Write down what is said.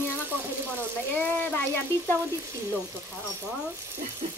दुनियाँमा कसैले बनाउनु ए भाइ, यहाँ बिचमा बिच ढिलो खा अब।